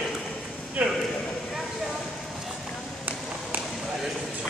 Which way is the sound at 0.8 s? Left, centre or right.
Right.